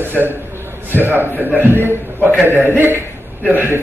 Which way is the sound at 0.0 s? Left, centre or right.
Right.